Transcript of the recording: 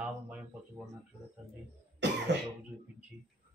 నామం మహిమపరచబడినట్లుగా తండ్రి, ప్రభు చూపించి.